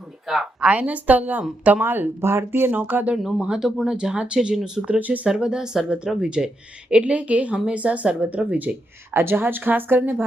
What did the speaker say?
ભૂમિકા. આઈએનએસ તમાલ ભારતીય નૌકાદળનું મહત્વપૂર્ણ જહાજ છે, જેનું સૂત્ર છે "સર્વદા સર્વત્ર વિજય", એટલે કે હંમેશા સર્વત્ર વિજય. આ જહાજ ખાસ કરીને.